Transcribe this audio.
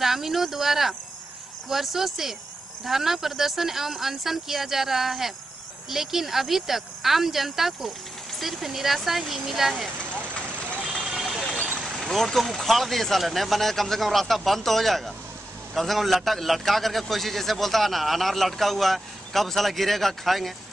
ग्रामीणों द्वारा वर्षों से धरना प्रदर्शन एवं अनशन किया जा रहा है, लेकिन अभी तक आम जनता को सिर्फ निराशा ही मिला है। रोड को उखाड़ दिए साले, नहीं बने, कम से कम रास्ता बंद तो हो जाएगा, कम से कम लटका करके कोई चीज जैसे बोलता है ना, अनार लटका हुआ है, कब साला गिरेगा खाएंगे।